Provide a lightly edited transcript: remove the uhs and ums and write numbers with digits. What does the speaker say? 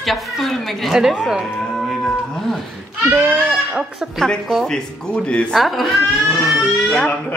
Full med grejer. Är det så? Vad är det här? Det är också taco. Bläckfiskgodis. Ja. Ja.